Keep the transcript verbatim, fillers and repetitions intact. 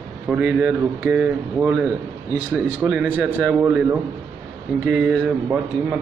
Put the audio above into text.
थोड़ी देर रुक के वो ले, इस इसको लेने से अच्छा है वो ले लो, क्योंकि ये बहुत ही।